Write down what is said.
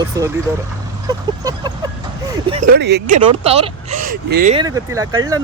ಸೋದಿದ್ದಾರೆ ನೋಡಿ, ಹೆಂಗೆ ನೋಡ್ತಾವ್ರೆ, ಏನು ಗೊತ್ತಿಲ್ಲ. ಕಳ್ಳ.